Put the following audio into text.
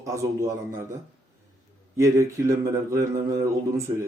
Az olduğu alanlarda yer yer kirlenmeler, grenlenmeler olduğunu söyledi.